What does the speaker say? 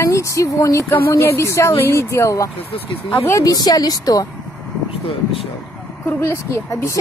Ничего никому не обещала и не делала. А вы обещали что? Что я обещал? Кругляшки. Обещали?